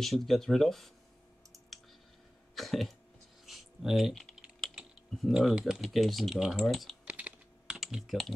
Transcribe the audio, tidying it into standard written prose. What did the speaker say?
Should get rid of. I know the applications by heart. It's getting